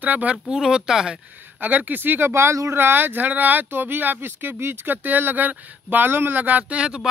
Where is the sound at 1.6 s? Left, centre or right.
Right.